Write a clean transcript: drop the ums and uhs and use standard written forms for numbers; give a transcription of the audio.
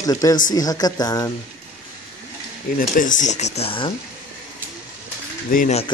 לפרסי הקטן. הנה פרסי הקטן, והנה.